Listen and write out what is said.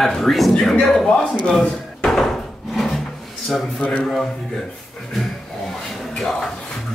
Breezy. You can get the boxing gloves. 7 footer, bro. You good. Oh my god.